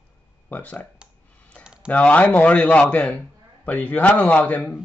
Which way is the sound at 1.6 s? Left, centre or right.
Centre.